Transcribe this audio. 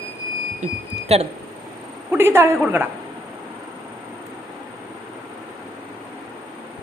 കിടന്നു. കുട്ടിക്ക് താഴെ കൊടുക്കടാ.